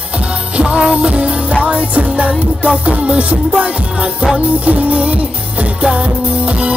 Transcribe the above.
ขอมือน้อยเท่านั้นก็กุมมือฉันไว้ผ่านพ้นคืนนี้ด้วยกัน